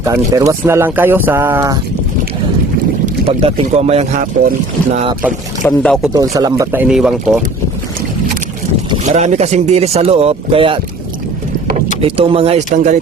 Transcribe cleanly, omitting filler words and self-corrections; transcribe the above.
Pero watch na lang kayo sa pagdating ko mamayang hapon na pagpandaw ko doon sa lambat na iniwan ko. Marami kasing dilis sa loob, kaya itong mga isdang ganito.